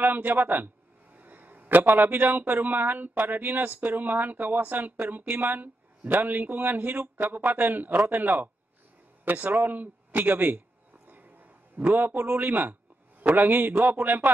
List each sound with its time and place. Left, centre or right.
0.0 s a man's voice: right
11.1 s a sound: right
13.2 s a man's voice: right